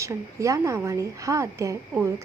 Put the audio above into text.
या नावाने हा अध्याय ओळखला.